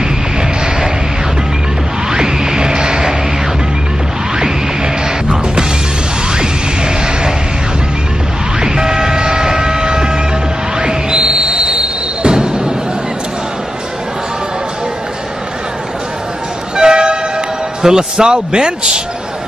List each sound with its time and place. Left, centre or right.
2.0 s music: centre
5.0 s music: centre
8.5 s vehicle: centre
10.8 s music: centre
16.7 s vehicle: right
17.8 s a man's voice: centre